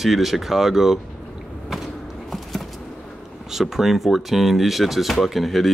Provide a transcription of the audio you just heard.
To Chicago. Supreme 14. These shits is fucking hideous.